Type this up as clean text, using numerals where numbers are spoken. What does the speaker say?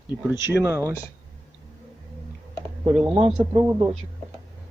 І причина ось. Переламався проводочок.